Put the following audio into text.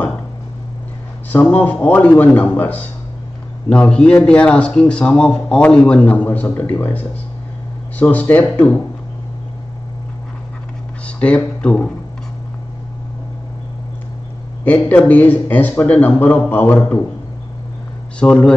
1. Sum of all even numbers. Now here they are asking sum of all even numbers of the divisors. So step 2, add the base as per the number of power 2. So